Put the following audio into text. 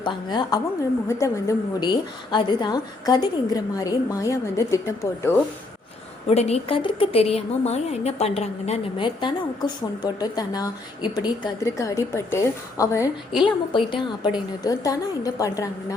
அவங்க முகத்தை வந்து மூடி அதுதான் கதிர்ங்கிற மாதிரி மாயா வந்து திட்டம் போட்டு உடனே கதிர்க்கு தெரியாமல் மாயா என்ன பண்ணுறாங்கன்னா நம்ம தனாவுக்கு ஃபோன் போட்டு தனா இப்படி கதிருக்கு அடிபட்டு அவன் இல்லாமல் போயிட்டான் அப்படின்னதும் தனா என்ன பண்ணுறாங்கன்னா.